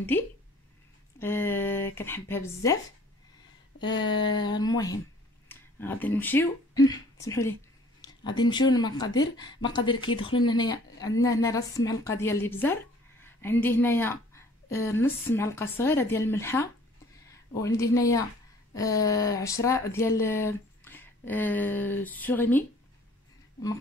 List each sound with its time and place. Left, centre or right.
0.1 s speech: centre
3.8 s speech: centre